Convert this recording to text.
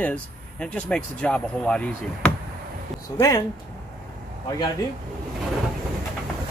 Is, and it just makes the job a whole lot easier. So then, all you got to do,